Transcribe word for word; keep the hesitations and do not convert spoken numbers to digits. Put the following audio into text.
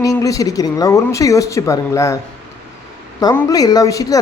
நீங்களும் சிரிக்கிறீங்களா? ஒரு நிமிஷம் யோசிச்சு பாருங்களேன். நம்மளும் எல்லா விஷயத்துலையும்.